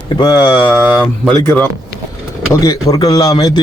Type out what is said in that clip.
இப்போ வலிக்கிறோம். ஓகே, பொருட்கள் எல்லாம் ஏற்றி.